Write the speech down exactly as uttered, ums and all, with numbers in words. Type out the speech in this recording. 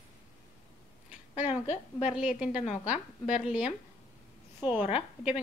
അപ്പോൾ നമുക്ക് ബെർലിയത്തിന്റെ നോക്കാം. Beryllium four atomic.